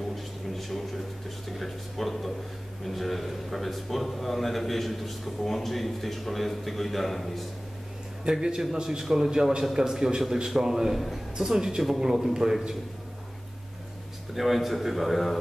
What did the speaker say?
Uczyć, to będzie się uczył, jak ktoś chce grać w sport, to będzie uprawiać sport, a najlepiej, jeżeli to wszystko połączy i w tej szkole jest do tego idealne miejsce. Jak wiecie, w naszej szkole działa siatkarski ośrodek szkolny. Co sądzicie w ogóle o tym projekcie? Wspaniała inicjatywa. Ja